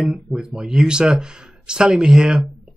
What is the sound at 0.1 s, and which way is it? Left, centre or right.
Speech, centre.